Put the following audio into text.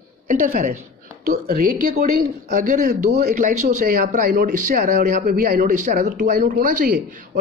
Interference. तो रे के अकॉर्डिंग अगर दो एक लाइट सोर्स है, यहाँ पर आई नोट इससे आ रहा है और यहाँ पे भी आई नोट इससे आ रहा है, तो 2 आई नोट होना चाहिए। और।